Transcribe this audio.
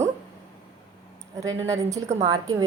2.5 ఇంచులకు marking.